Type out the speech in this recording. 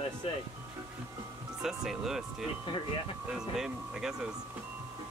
I say? It says St. Louis, dude. Yeah. It was made, I guess it was.